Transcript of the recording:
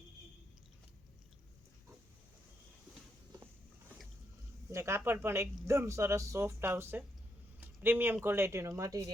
ને કાપડ પણ એકદમ સરસ સોફ્ટ આવશે, પ્રીમિયમ ક્વોલિટીનું મટીરિયલ.